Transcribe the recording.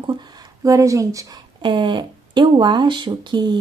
Agora, gente, eu acho que